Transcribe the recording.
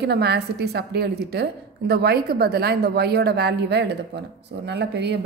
நம்ம as it is அப்படியே எழுதிட்டு இந்த ஒய்க்கு பதிலாக இந்த ஒய்யோட வேல்யூவை எழுத போகிறேன். ஸோ நல்ல பெரிய.